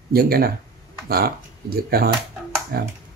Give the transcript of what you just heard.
Nhấn cái nào đó, giật ra thôi.